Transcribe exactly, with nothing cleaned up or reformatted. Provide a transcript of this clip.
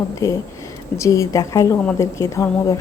মধ্যে যেই দেখাইলো আমাদেরকে ধর্ম।